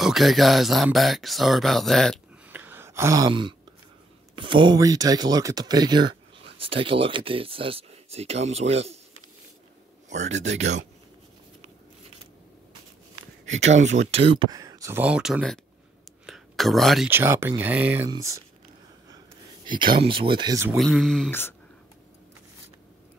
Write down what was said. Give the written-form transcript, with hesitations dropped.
Okay guys, I'm back. Sorry about that. Before we take a look at the figure, let's take a look at the accessories he comes with. Where did they go? He comes with two pairs of alternate karate chopping hands. He comes with his wings.